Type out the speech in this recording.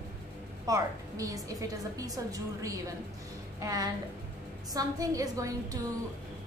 part, means if it is a piece of jewelry even, and something is going to